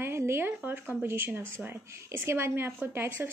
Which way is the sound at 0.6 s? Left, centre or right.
Right.